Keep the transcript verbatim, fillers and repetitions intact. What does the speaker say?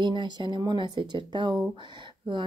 Și Anemona se certau.